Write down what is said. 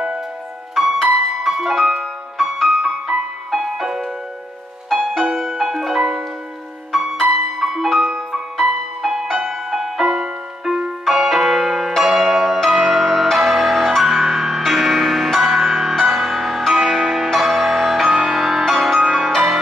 (no speech)